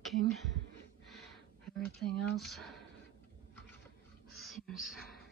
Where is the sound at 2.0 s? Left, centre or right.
Centre.